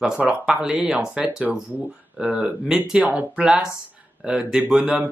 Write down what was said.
Va falloir parler et en fait, vous mettez en place des bonhommes.